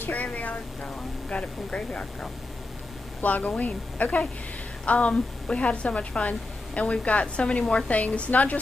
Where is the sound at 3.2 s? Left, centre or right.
Left.